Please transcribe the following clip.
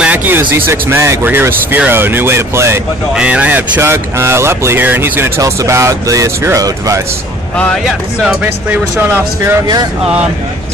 Mackey with Z6 Mag. We're here with Sphero, a new way to play. And I have Chuck Lepley here, and he's going to tell us about the Sphero device. Yeah, so basically we're showing off Sphero here.